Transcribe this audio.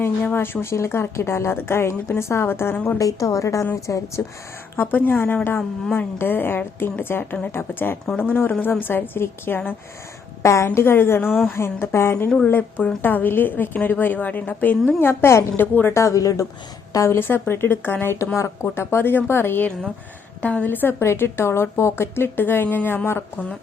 കഴിഞ്ഞാൽ വാഷിംഗ് മെഷീനിൽ കറക്കിയിടാമല്ലോ. അത് കഴിഞ്ഞ് പിന്നെ സാവധാനം കൊണ്ടുപോയി തോരിടാന്ന് വിചാരിച്ചു. അപ്പോൾ ഞാനവിടെ അമ്മ ഉണ്ട്, ഏടത്തിയുണ്ട്, ചേട്ടനുണ്ട് കേട്ടോ. അപ്പോൾ ചേട്ടനോട് ഇങ്ങനെ ഓരോന്ന് സംസാരിച്ചിരിക്കുകയാണ്. പാൻറ് കഴുകണോ എന്താ, പാൻറ്റിന്റെ ഉള്ളിൽ എപ്പോഴും ടവല് വെക്കണ ഒരു പരിപാടിയുണ്ട്. അപ്പോൾ എന്നും ഞാൻ പാൻറ്റിന്റെ കൂടെ ടവലിടും. ടവല് സെപ്പറേറ്റ് എടുക്കാനായിട്ട് മറക്കൂട്ടോ. അപ്പോൾ അത് ഞാൻ പറയായിരുന്നു, ടവല് സെപ്പറേറ്റ് ഇട്ടോളോ, പോക്കറ്റിലിട്ട് കഴിഞ്ഞാൽ ഞാൻ മറക്കുന്നു.